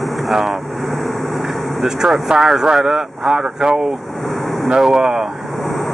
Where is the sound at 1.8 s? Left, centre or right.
Centre.